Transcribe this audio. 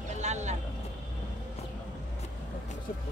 লাল লাল।